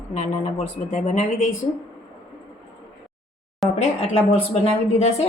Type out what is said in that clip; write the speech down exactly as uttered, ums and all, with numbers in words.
નાના નાના બોલ્સ બધા બનાવી દઈશું. આપણે આટલા બોલ્સ બનાવી દીધા છે.